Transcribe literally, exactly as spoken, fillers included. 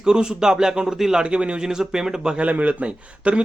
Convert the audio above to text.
करून सुद्धा आपल्या अकाउंटवरती लाडकी बहीण योजनेचं पेमेंट बघायला मिळत नाही. तर मी.